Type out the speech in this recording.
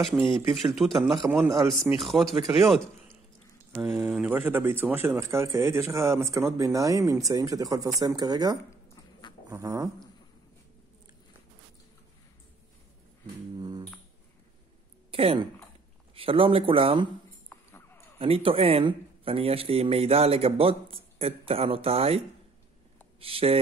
מפיו של תות הנח המון על שמיכות וכריות. אני רואה שאתה בעיצומו של המחקר כעת, יש לך מסקנות ביניים, ממצאים שאתה יכול לפרסם כרגע? אהה. כן, שלום לכולם. אני טוען, יש לי מידע לגבות את טענותיי.